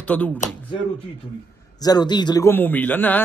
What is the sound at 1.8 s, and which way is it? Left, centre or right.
A man's voice, centre.